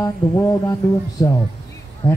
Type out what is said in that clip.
The world unto himself. And